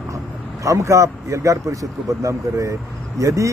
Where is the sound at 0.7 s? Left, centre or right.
Right.